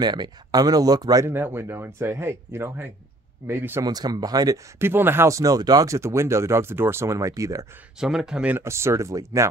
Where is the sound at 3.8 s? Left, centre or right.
Right.